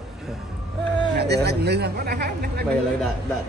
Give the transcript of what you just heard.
អ្នកទេស្ដាច់មនុស្ស មកដាក់ហើយ បីឥឡូវដាក់។